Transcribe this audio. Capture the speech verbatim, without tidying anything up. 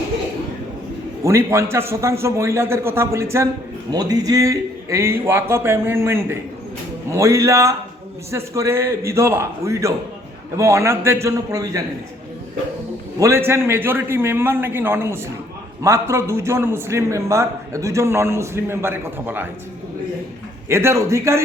উনি পঞ্চাশ শতাংশ মহিলাদের কথা বলেছেন। মোদিজি এই ওয়াকফ অ্যামেন্ডমেন্টে মহিলা, বিশেষ করে বিধবা, উইডো এবং অনাথদের জন্য প্রভিশন এনেছেন। বলেছেন মেজরিটি মেম্বার নাকি নন মুসলিম, মাত্র দুজন মুসলিম মেম্বার, দুজন নন মুসলিম মেম্বারের কথা বলা হয়েছে। এদের অধিকারই।